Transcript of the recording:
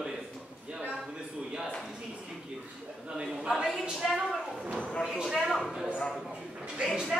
Я внесу ясність, оскільки на даний момент. А ви є членом руху? Ви є членом? Ви є членом?